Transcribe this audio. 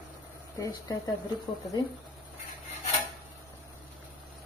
Taste అయితే అదిరిపోతుంది.